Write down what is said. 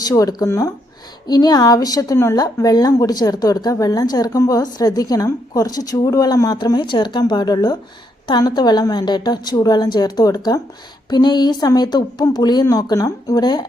കൊടുക്കുന്നു. ഇനി ആവശ്യത്തിനുള്ള വെള്ളം കൂടി ചേർത്ത് കൊടുക്കുക. വെള്ളം ചേർക്കുമ്പോൾ ശ്രദ്ധിക്കണം, കുറച്ച് ചൂടുവെള്ളം മാത്രമേ ചേർക്കാൻ പാടുള്ളൂ. തണുത്ത വെള്ളം വേണ്ട കേട്ടോ, ചൂടുവെള്ളം ചേർത്ത് കൊടുക്കാം. പിന്നെ ഈ സമയത്ത് ഉപ്പും പുളിയും നോക്കണം. ഇവിടെ